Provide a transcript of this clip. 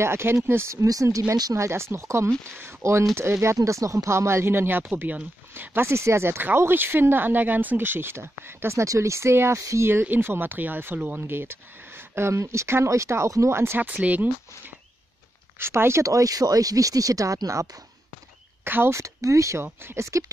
Der Erkenntnis müssen die Menschen halt erst noch kommen und werden das noch ein paar Mal hin und her probieren. Was ich sehr, sehr traurig finde an der ganzen Geschichte, dass natürlich sehr viel Infomaterial verloren geht. Ich kann euch da auch nur ans Herz legen, speichert euch für euch wichtige Daten ab. Kauft Bücher. Es gibt